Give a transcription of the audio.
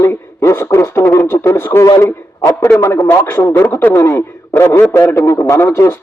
యేసుక్రీస్తుని గురించి తెలుసుకోవాలి. అప్పుడే మనకు మోక్షం దొరుకుతుందని ప్రభు పేరట మీకు మనవి చేస్తూ.